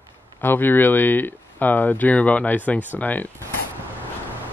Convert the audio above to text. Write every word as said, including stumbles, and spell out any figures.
I hope you really uh, dream about nice things tonight.